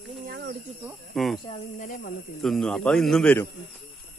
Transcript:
ഞാൻ ഓടിച്ചപ്പോ പക്ഷെ അത് ഇന്നലെ വന്ന് തിന്നു. തിന്നു. അപ്പൊ ഇന്നും വരും.